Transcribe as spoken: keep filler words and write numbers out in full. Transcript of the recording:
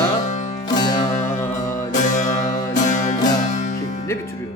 La, la, la, la şeklinde bitiriyorum.